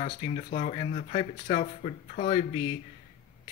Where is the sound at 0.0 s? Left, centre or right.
Left.